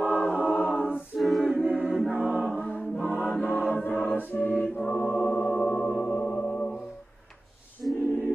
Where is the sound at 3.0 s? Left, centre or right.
Left.